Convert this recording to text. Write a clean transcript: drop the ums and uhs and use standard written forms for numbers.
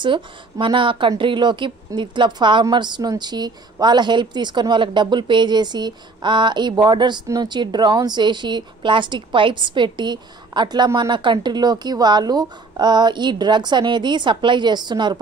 మన కంట్రీలోకి ఇట్లా ఫార్మర్స్ నుంచి వాళ్ళ హెల్ప్ తీసుకొని వాళ్ళకి డబ్బులు పే చేసి ఈ బార్డర్స్ నుంచి డ్రోన్స్ వేసి ప్లాస్టిక్ పైప్స్ పెట్టి అట్లా మన కంట్రీలోకి వాళ్ళు ఈ డ్రగ్స్ అనేది సప్లై చేస్తున్నారు.